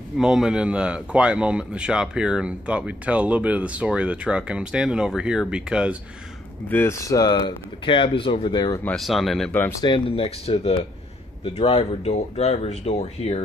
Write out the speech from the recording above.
Moment in the quiet moment in the shop here, and thought we'd tell a little bit of the story of the truck. And I'm standing over here because this the cab is over there with my son in it, but I'm standing next to the driver's door here.